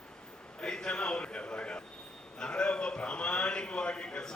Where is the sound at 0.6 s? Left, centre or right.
Centre.